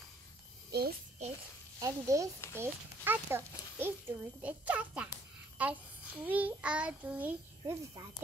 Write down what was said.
This is Atto. He's doing the cha-cha. And we are doing the.